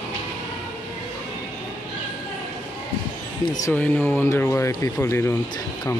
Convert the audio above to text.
That's why no wonder why people, they don't come.